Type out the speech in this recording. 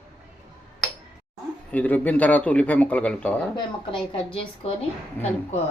ఇది రుబ్బిన తర్వాత ఉల్లిపాయ ముక్కలు కలుపుతావా? ఉల్లిపాయ ముక్కలు అవి కట్ చేసుకొని కలుపుకోవాలి.